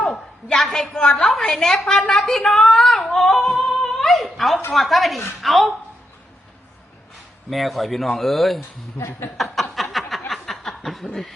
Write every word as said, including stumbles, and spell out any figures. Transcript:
อยากให้กอดแล้วให้แน่พันนะพี่น้อง โอ้ย เอากอดซะไปดิ เอา แม่ข่อยพี่น้องเอ้ย